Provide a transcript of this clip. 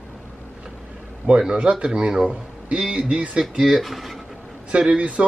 Bueno, ya terminó. Y dice que se revisó.